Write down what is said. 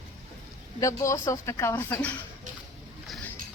The boss of the cover.